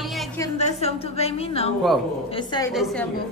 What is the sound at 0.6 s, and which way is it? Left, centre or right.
A woman's voice, centre.